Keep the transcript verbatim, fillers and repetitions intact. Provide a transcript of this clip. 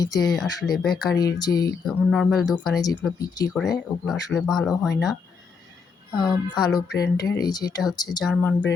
আসলে বেকারির যে নর্মাল দোকানে যেগুলো বিক্রি করে ওগুলো আসলে ভালো হয় না। ভালো ব্র্যান্ডের, এই যে এটা হচ্ছে জার্মান ব্র্যান্ড।